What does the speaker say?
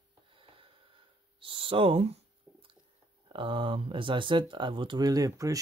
So, as I said, I would really appreciate.